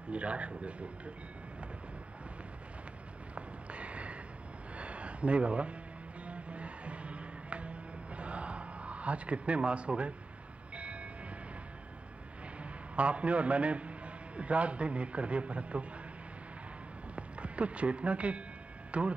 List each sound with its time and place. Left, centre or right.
0.1 s a man's voice: right
3.3 s a sound: right
6.2 s music: right
10.7 s train: right
12.9 s a man's voice: right
17.1 s speech: right